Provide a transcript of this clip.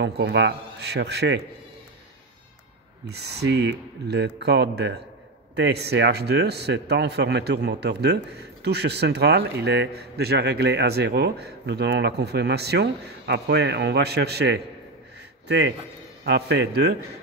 Donc on va chercher ici le code TCH2, c'est temps fermeture moteur 2. Touche centrale, il est déjà réglé à 0. Nous donnons la confirmation. Après, on va chercher TAP2.